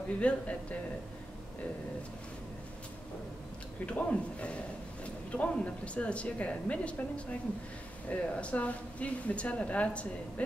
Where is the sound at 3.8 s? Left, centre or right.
Centre.